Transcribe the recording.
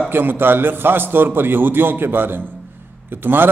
के मुताल्लिक़, ख़ास तौर पर यहूदियों के बारे में, कि तुम्हारा।